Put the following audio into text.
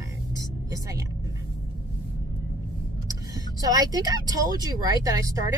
Yes, I am. So I think I told you, right, that I started